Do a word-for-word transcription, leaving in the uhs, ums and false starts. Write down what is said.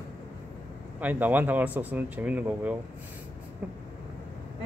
아니, 나만 당할 수 없으면 재밌는 거고요.